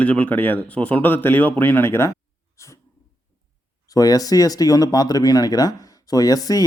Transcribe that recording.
Eligible கிடையாது. So சொல்கிறது தெளிவாக புரியும்னு நினைக்கிறேன். ஸோ எஸ்சி எஸ்டிக்கு வந்து பார்த்துருப்பீங்கன்னு நினைக்கிறேன். So SC.